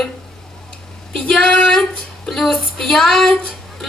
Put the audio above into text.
5 плюс 5.